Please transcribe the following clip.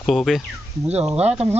को हो गए? मुझे होगा कम से।